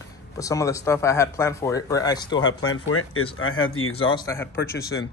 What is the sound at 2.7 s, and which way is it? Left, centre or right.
Speech, left.